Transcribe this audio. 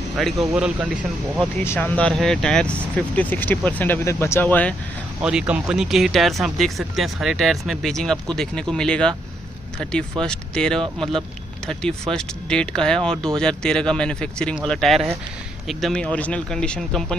गाड़ी का overall condition बहुत ही शानदार है। टायर्स 50-60% अभी तक बचा हुआ है और ये कंपनी के ही टायर्स आप देख सकते हैं। सारे टायर्स में बीजिंग आपको देखने को मिलेगा। 31/13 मतलब 31 डेट का है और 2013 का मैन्युफैक्चरिंग वाला टायर है। एकदम ही original condition company.